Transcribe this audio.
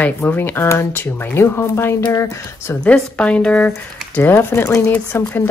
All right, moving on to my new home binder. So this binder definitely needs some conduction.